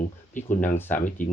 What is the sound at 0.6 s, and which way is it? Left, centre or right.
Speech, centre.